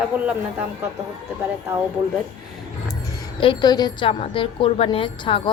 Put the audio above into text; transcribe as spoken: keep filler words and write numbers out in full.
বললাম না দাম কত হতে পারে, তাও বলবেন। এই তো এটা হচ্ছে আমাদের কোরবানির ছাগল।